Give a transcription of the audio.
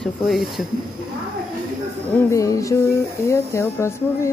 Foi isso. Um beijo e até o próximo vídeo.